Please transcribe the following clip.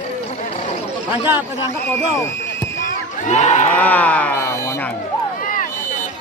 Mantap, ketangkep bodoh. Ah, menang.